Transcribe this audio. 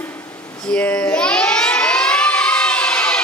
Yes.